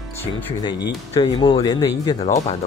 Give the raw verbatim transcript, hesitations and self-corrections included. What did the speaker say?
情趣内衣。这一幕连内衣店的老板都。